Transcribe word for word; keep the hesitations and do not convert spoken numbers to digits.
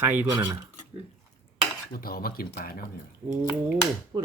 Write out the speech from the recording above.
ข่ตัวนั้นน่ะ ผู้เฒ่ามากินปลาแนวนี้ล่ะ โอ้